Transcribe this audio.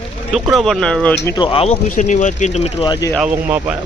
શુક્રવારના રોજ. મિત્રો, આવક વિશેની વાત કરીએ તો મિત્રો, આજે આવકમાં.